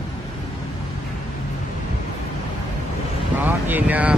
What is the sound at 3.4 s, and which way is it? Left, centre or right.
Vehicle, centre.